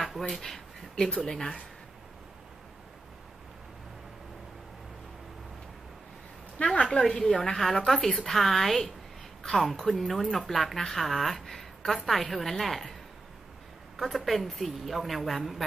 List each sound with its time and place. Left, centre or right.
0.0 s a sound: centre
0.9 s speech: left
1.2 s a woman's voice: centre
6.6 s a sound: left
7.0 s a woman's voice: centre
13.9 s a woman's voice: centre